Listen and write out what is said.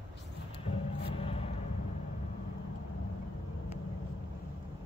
(no speech)